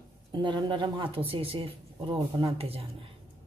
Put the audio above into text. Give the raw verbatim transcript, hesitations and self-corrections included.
नरम नरम हाथों से इसे रोल बनाते जाना है।